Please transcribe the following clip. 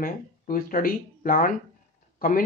में to study plant.